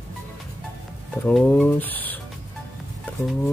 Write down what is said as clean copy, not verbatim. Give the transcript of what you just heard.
Terus.